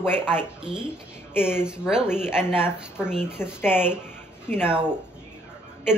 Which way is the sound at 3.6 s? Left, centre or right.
Centre.